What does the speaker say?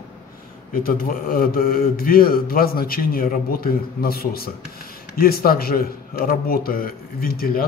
Это два значения работы насоса. Есть также работа вентилятора.